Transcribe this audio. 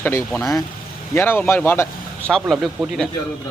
கடைக்கு போனேன். எறா ஒரு மாதிரி வாடை ஷாப்பில் அப்படியே கொட்டிட்டேன்.